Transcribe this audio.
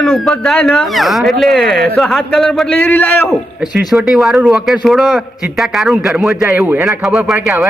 ઉપર જાય ને એટલે સો હાથ કલર બદલે એરી લાયો હું. સિસોટી વાળું રોકેટ છોડો, સીધા કારું ઘરમાં જ જાય એવું. એને ખબર પડે કે હવે.